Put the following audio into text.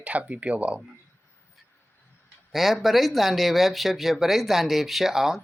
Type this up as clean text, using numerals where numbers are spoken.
ထပ်ပြီးပြောပါဦး။ဘယ်ပဋိသန္ဓေပဲဖြစ်ဖြစ်ပဋိသန္ဓေဖြစ်အောင်။